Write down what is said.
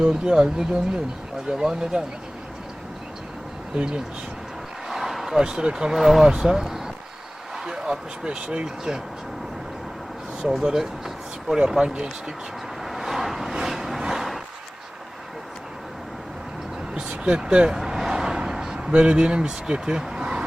Gördüğü halde döndü. Acaba neden? İlginç. Karşıda da kamera varsa ki 65 lira gitti. Solda da spor yapan gençlik. Bisiklette belediyenin bisikleti.